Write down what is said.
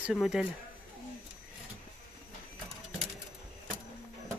Ce modèle.